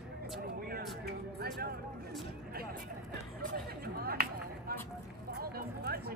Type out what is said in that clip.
I know.